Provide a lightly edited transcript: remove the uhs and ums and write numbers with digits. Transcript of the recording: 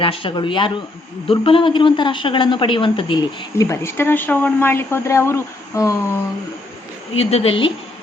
ರಾಷ್ಟ್ರಗಳು ಯಾರು ದುರ್ಬಲವಾಗಿರುವಂಥ ರಾಷ್ಟ್ರಗಳನ್ನು ಪಡೆಯುವಂಥದ್ದು ಇಲ್ಲಿ. ಇಲ್ಲಿ ಬಲಿಷ್ಠ ರಾಷ್ಟ್ರಗಳನ್ನು ಮಾಡಲಿಕ್ಕೆ ಹೋದರೆ ಅವರು ಯುದ್ಧದಲ್ಲಿ.